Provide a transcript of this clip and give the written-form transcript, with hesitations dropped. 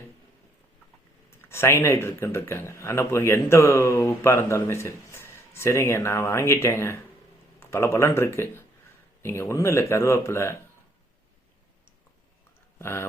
Cyanide இருக்குன்னு இருக்காங்க. ஆனால் இப்போ எந்த உப்பாக இருந்தாலுமே சரி. சரிங்க, நான் வாங்கிட்டேங்க, பல பலன் இருக்குது. நீங்கள் ஒன்றும் இல்லை, கருவேப்பிலை,